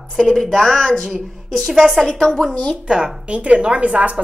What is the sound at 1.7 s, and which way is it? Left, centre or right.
Speech, centre.